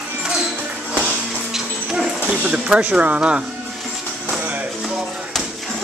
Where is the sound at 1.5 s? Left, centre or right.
Centre.